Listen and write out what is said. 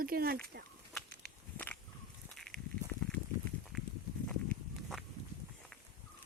കാണിച്ചു.